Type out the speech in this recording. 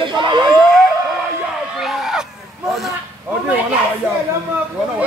Ọdún ìwọ náà wá yá ọkùnrin, ìwọ náà wá.